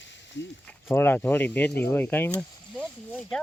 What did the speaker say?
થોડા થોડી બેદી હોય કઈ માં. બે દી હોય.